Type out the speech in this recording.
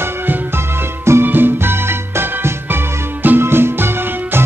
(no speech)